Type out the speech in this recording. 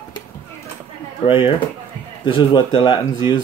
Right here. This is what the Latins used.